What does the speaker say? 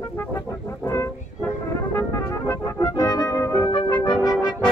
(no speech)